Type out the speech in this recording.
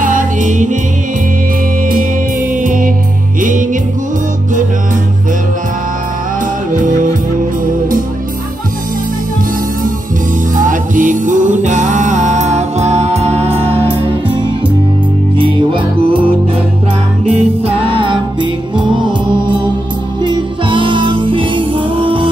Ini ingin ku kenang selalu. Hatiku damai, jiwaku tentram di sampingmu, di sampingmu.